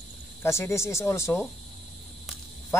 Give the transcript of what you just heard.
Kasi this is also